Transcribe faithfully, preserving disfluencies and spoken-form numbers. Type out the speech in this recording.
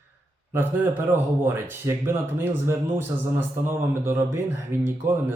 Натхнене перо говорить, якби Натанаїл звернувся за настановами до рабин, він ніколи не